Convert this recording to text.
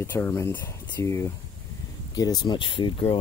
Determined to get as much food growing.